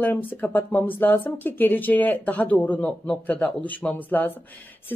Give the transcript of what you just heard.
Kapatmamız lazım ki geleceğe daha doğru noktada oluşmamız lazım.